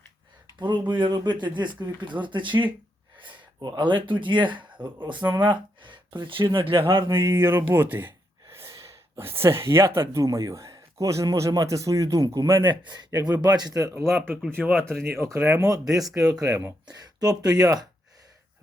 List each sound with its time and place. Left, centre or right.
0.6 s speech: right
2.2 s speech: right
3.2 s a sound: right
3.7 s speech: right
7.1 s speech: right
8.5 s a sound: right
10.1 s a man's voice: right
12.6 s speech: right
13.4 s a man's voice: right
13.9 s speech: right
16.0 s speech: centre
16.2 s a man's voice: right
16.8 s a man's voice: right